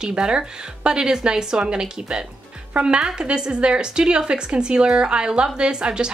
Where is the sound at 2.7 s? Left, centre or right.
Right.